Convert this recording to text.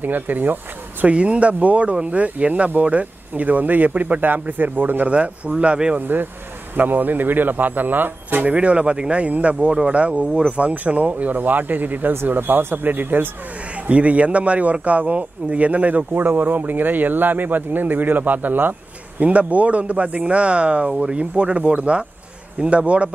பார்த்தீங்கன்னா தெரியும். ஸோ இந்த போர்டு வந்து என்ன போர்டு, இது வந்து எப்படிப்பட்ட ஆம்பிளிஃபையர் போர்டுங்கிறத ஃபுல்லாகவே வந்து நம்ம வந்து இந்த வீடியோவில் பார்த்தரலாம். ஸோ இந்த வீடியோவில் பார்த்தீங்கன்னா இந்த போர்டோட ஒவ்வொரு ஃபங்க்ஷனும், இதோட வாட்டேஜ் டீட்டெயில்ஸ், இதோட power supply details, இது எந்த மாதிரி ஒர்க் ஆகும், இது என்னென்ன இது கூட வரும் அப்படிங்கிற எல்லாமே பார்த்தீங்கன்னா இந்த வீடியோவில் பார்த்தரலாம். இந்த போர்டு வந்து பார்த்தீங்கன்னா ஒரு இம்போர்ட்டட் போர்டு தான். இந்த போர்டை